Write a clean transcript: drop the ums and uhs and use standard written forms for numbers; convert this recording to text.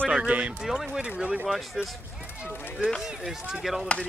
Game. The only way to really watch this is to get all the videos.